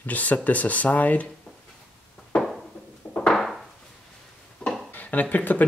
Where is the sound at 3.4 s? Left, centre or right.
Centre.